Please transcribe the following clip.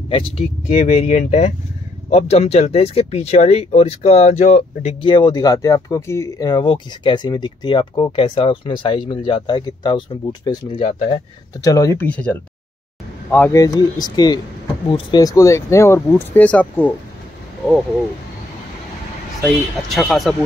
HTK variant है। अब हम चलते हैं इसके पीछे वाली और इसका जो डिग्गी है वो दिखाते हैं आपको कि वो कैसी में दिखती है, आपको कैसा उसमें साइज मिल जाता है, कितना उसमें बूट स्पेस मिल जाता है। तो चलो जी पीछे चलते हैं। आगे जी इसके बूट स्पेस को देखते हैं और बूट स्पेस आपको ओहो सही अच्छा खासा बूट।